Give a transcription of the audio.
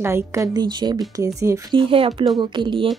Like कर दीजिए, because ये फ्री है आप लोगों के लिए।